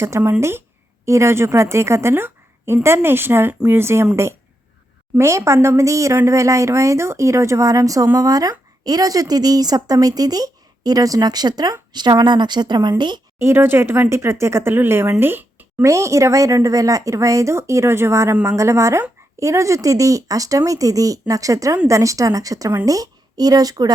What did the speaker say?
నక్షత్రం అండి. ఈరోజు ప్రత్యేకతలు international museum day. మే 19, 2025 ఈరోజు వారం సోమవారం. ఈరోజు తిథి సప్తమి తిథి. ఈరోజు నక్షత్రం శ్రవణ నక్షత్రం అండి. ఈరోజు ఎటువంటి ప్రత్యేకతలు లేవండి. మే 20, 2025 ఈరోజు వారం మంగళవారం. ఈరోజు తిథి అష్టమి తిథి, నక్షత్రం ధనిష్ట నక్షత్రం అండి. ఈరోజు కూడా.